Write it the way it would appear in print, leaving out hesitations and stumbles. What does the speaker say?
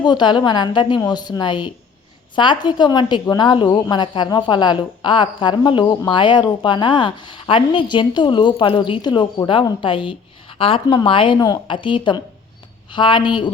భూతాలు మనందరినీ మోస్తున్నాయి. సాత్వికం వంటి గుణాలు మన కర్మఫలాలు. ఆ కర్మలు మాయారూపాన అన్ని జంతువులు పలు రీతిలో కూడా ఉంటాయి. ఆత్మ మాయను అతీతం. హాని.